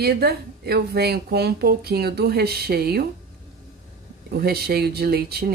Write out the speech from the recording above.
Eu venho com um pouquinho do recheio, o recheio de leite.